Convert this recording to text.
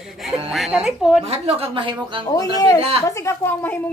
Kani pod. Mahadlok kang mahimo kang Oh yes, basig ako ang mahimong.